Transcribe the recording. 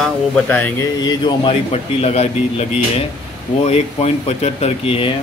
वो बताएंगे। ये जो हमारी पट्टी लगी है वो 1.75 की है।